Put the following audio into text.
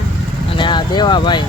અને આ દેવાભાઈ.